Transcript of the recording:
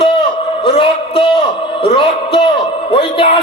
রক্ত, রক্ত, ওইটা।